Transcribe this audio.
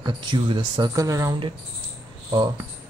A cube with a circle around it, or